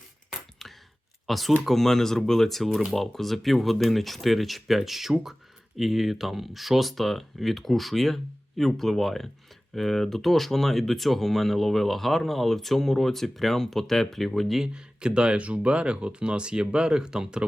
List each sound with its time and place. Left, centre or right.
0.6 s a sound: centre
1.3 s speech: centre
14.7 s speech: right
15.4 s speech: right